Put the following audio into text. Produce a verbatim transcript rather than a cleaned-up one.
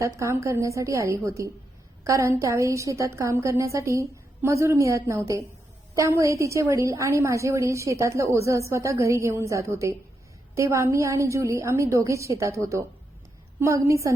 काम करण्यासाठी आली होती, कारण त्यावेळी शेतात काम करण्यासाठी मजूर मिळत नव्हते. त्यामुळे तिचे वडील आणि माझे वडील शेतातलं ओझं स्वतः घरी घेऊन जात होते. तेव्हा मी आणि जुली आम्ही दोघेच शेतात होतो. मग मी.